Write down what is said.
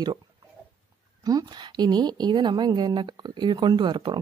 0. இனி இதை நம்ம இங்கே என்ன இது கொண்டு வர போகிறோம்.